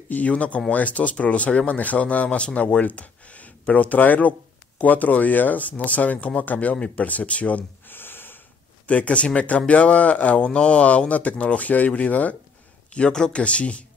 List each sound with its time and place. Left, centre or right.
0.1 s speech: left
7.9 s snort: left
8.8 s speech: left
12.9 s speech: left